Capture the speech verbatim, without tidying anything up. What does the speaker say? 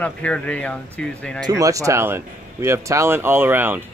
Up here today on Tuesday night. Too much talent. We have talent all around.